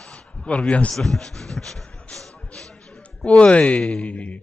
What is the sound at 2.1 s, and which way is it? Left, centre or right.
Music, centre.